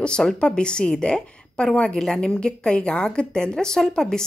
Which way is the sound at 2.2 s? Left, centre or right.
Centre.